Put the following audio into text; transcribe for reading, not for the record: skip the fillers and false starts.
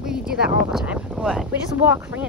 We do that all the time. What? We just walk randomly.